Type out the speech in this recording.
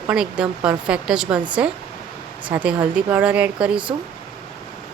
પણ એકદમ પરફેક્ટ જ બનશે. સાથે હલ્દી પાવડર એડ કરીશું.